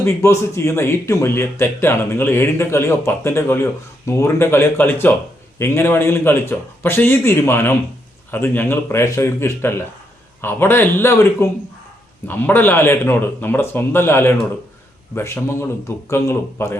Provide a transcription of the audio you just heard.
Big boss ചെയ്യുന്ന ഏറ്റവും വലിയ തെറ്റാണ്. നിങ്ങൾ 7-ന്റെ കളിയോ 10-ന്റെ കളിയോ 100-ന്റെ കളിയോ കളിച്ചോ, എങ്ങനെ വേണമെങ്കിലും കളിച്ചോ, പക്ഷേ ഈ തീരുമാനം അത് ഞങ്ങൾ പ്രേക്ഷകർക്ക് ഇഷ്ടമല്ല. അവിടെ എല്ലാവർക്കും നമ്മുടെ ലാലേട്ടനോട്, നമ്മുടെ സ്വന്തം ലാലേട്ടനോട് വിഷമങ്ങളും ദുഃഖങ്ങളും പറയാൻ.